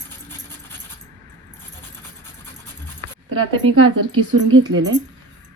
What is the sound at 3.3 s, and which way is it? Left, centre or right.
Speech, right.